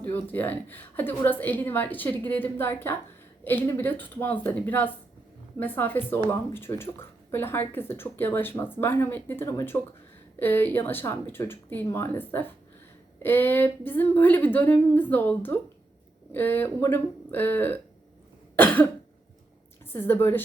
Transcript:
Diyordu yani. Hadi Uras elini ver içeri girelim derken elini bile tutmazdı. Hani biraz mesafesi olan bir çocuk. Böyle herkese çok yanaşmaz. Merhametlidir ama çok yanaşan bir çocuk değil maalesef. Bizim böyle bir dönemimiz de oldu. Umarım siz de böyle